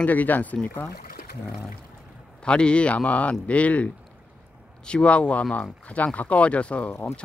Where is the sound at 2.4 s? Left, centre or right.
Centre.